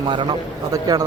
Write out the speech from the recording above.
മരണം, അതൊക്കെയാണ്.